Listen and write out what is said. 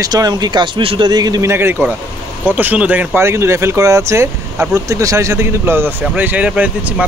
Stone এমনকি কাশ্মীর সুতা দিয়ে কিন্তু মিনাকারি করা, কত সুন্দর দেখেন, পাড়ে কিন্তু রেফেল করা আছে। আর প্রত্যেকটা শাড়ির সাথে কিন্তু ব্লাউজ আছে। আমরা এই শাড়িটার প্রাইস দিচ্ছি।